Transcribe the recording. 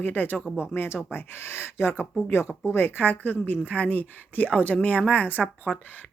เฮ็ดได้เจ้าก็บอกแม่เจ้าไป หยอดกระปุกหยอดกระปุกไว้ค่าเครื่องบินค่านี่ที่เอาจะแม่มา support.